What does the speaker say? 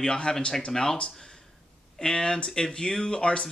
If y'all haven't checked them out. And if you are